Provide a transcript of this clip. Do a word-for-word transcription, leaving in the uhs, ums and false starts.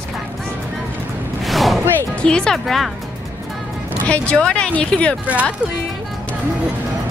Cards. Wait, kiwis are brown. Hey Jordan, you can get broccoli.